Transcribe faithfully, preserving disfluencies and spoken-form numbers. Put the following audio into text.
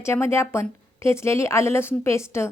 त्याच्यामध्ये आपण ठेचलेली आलं लसूण पेस्ट.